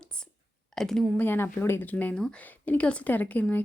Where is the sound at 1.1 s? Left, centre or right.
Left.